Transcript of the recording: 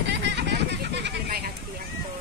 Begitu mai ati Anton.